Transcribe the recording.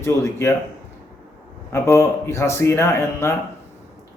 ചോദിക്കുക. അപ്പോൾ ഈ ഹസീന എന്ന